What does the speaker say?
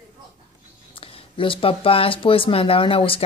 Los papás pues mandaron a buscar.